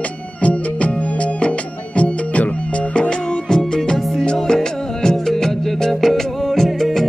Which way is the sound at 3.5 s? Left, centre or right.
Centre.